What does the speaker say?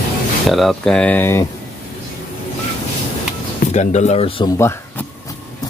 Shout out kay Gandalar Sumba.